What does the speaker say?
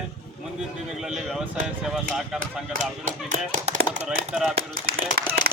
ಮುಂದಿನ ದಿನಗಳಲ್ಲಿ ವ್ಯವಸಾಯ ಸೇವಾ ಸಹಕಾರ ಸಂಘದ ಅಭಿವೃದ್ಧಿಗೆ ಮತ್ತು ರೈತರ ಅಭಿವೃದ್ಧಿಗೆ.